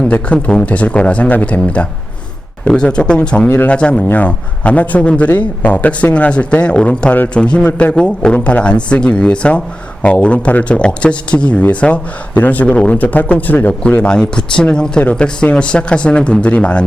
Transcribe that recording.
데 큰 도움이 되실 거라 생각이 됩니다. 여기서 조금 정리를 하자면요. 아마추어 분들이 백스윙을 하실 때 오른팔을 좀 힘을 빼고 오른팔을 안 쓰기 위해서 오른팔을 좀 억제시키기 위해서 이런 식으로 오른쪽 팔꿈치를 옆구리에 많이 붙이는 형태로 백스윙을 시작하시는 분들이 많은데.